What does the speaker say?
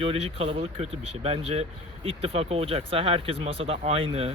İdeolojik kalabalık kötü bir şey. Bence ittifak olacaksa herkes masada aynı.